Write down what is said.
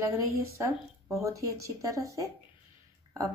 लग रही है सब बहुत ही अच्छी तरह से। अब।